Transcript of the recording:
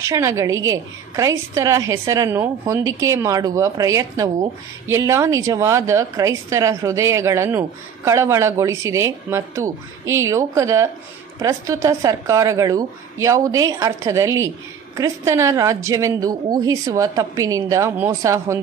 ಲಕ್ಷಣಗಳಿಗೆ ಕ್ರೈಸ್ತರ ಹೆಸರನ್ನು ಹೊಂದಿಕೆ ಮಾಡುವ ಪ್ರಯತ್ನವು ಎಲ್ಲಾ ನಿಜವಾದ ಕ್ರೈಸ್ತರ ಹೃದಯಗಳನ್ನು ಕಳವಳಗೊಳಿಸಿದೆ ಮತ್ತು ಈ ಲೋಕದ ಪ್ರಸ್ತುತ ಸರ್ಕಾರಗಳು ಯಾವುದೇ ಅರ್ಥದಲ್ಲಿ ಕ್ರಿಸ್ತನ ರಾಜ್ಯವೆಂದು ಊಹಿಸುವ ತಪ್ಪಿನಿಂದ ಮೋಸ.